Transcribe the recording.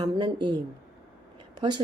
ำนั่นเอง เพราะฉะ